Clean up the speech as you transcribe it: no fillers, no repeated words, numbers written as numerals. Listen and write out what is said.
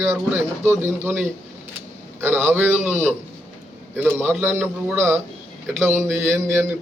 గారు కూడా ఎంతో దీంతో ఆయన ఆవేదనలో ఉన్నాడు. నిన్న మాట్లాడినప్పుడు కూడా ఎట్లా ఉంది ఏంది అని.